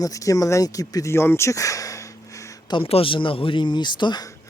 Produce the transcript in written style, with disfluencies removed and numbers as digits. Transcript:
На такий маленький підйомчик. Там теж на горі місто.